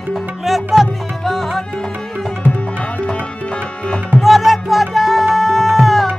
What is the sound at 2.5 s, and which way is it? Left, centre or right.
Tabla, left.